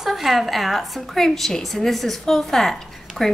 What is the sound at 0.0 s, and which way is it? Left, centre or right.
A woman's voice, centre.